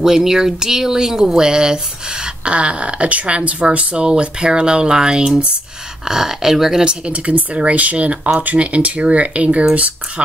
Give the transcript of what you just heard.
When you're dealing with a transversal with parallel lines, and we're going to take into consideration alternate interior angles,